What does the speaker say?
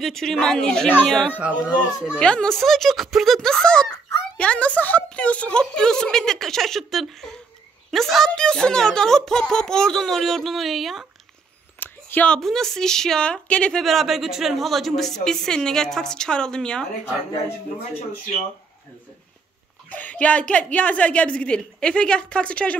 Götüreyim anneciğim ya. Kaldıralım seni. Ya nasıl acıyor kıpırdat, nasıl ya nasıl hoplıyorsun hopluyorsun, beni de şaşırttın. Nasıl atlıyorsun oradan hop hop hop oradan oraya oradan oraya ya. Ya bu nasıl iş ya? Gel Efe beraber götürelim halacığım. Biz seninle gel taksi çağıralım ya. Anne kendini acındırmaya çalışıyor. Ya gel ya Azer gel biz gidelim. Efe gel taksi çağıracağım.